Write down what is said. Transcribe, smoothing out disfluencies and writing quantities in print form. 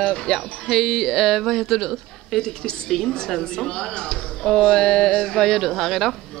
Ja, hej, vad heter du? Jag heter Kristin Svensson. Och vad gör du här idag?